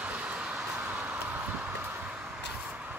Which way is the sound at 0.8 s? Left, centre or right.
Right.